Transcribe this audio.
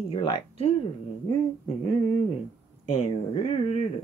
You're like, and.